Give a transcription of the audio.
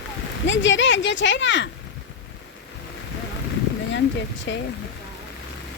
Nej ntsia dej ntsia tsheb na. Nyob ntsia tsheb.